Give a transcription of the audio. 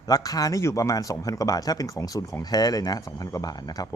ราคานี่อยู่ประมาณ 2,000 กว่าบาท ถ้าเป็นของศูนย์ของแท้เลยนะ 2,000 กว่าบาทนะครับ